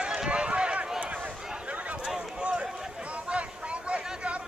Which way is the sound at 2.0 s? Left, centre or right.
Centre.